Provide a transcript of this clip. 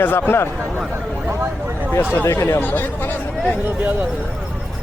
পেঁয়াজ আপনার? পেঁয়াজটা দেখে নিই আমরা।